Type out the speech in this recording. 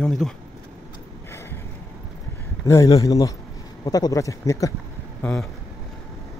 Я иду. Ля иляха илляллах. Вот так вот, братья, Мекка.